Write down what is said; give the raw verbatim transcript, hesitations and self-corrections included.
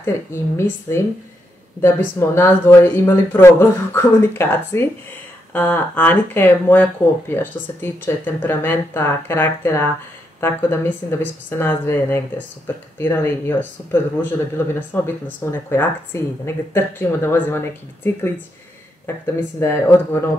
I mislim da bismo nas dvoje imali problem u komunikaciji. A, Anika je moja kopija što se tiče temperamenta, karaktera, tako da mislim da bismo se nas dve negde super kapirali i super družile. Bilo bi nam samo bitno da smo u nekoj akciji, da negde trčimo, da vozimo neki biciklić. Tako da mislim da je odgovor na ovo.